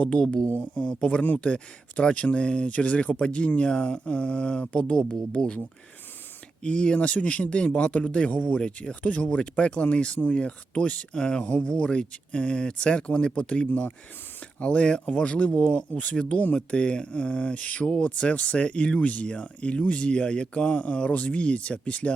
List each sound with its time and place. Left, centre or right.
0.0 s speech: left
0.5 s speech: left
0.9 s speech: left
6.6 s speech: left
8.5 s speech: left
9.0 s speech: left
11.1 s speech: left
11.4 s speech: left
11.7 s speech: left
16.2 s speech: centre
18.9 s speech: left
19.3 s speech: left